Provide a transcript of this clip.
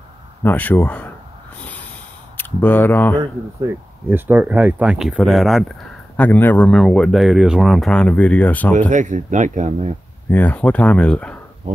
Not sure. But Thursday the 6th. It's hey, thank you for that. I can never remember what day it is when I'm trying to video something. Well, it's actually nighttime now. Yeah, what time is it?